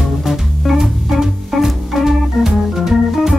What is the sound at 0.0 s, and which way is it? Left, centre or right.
Music, centre.